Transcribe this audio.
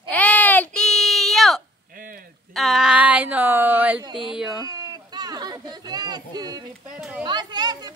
El tío. Ay, no, el tío.